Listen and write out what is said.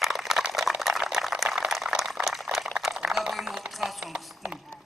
Ода буйн болтха, соңстн.